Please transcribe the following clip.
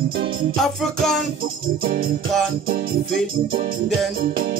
African confident.